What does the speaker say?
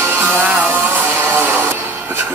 Wow.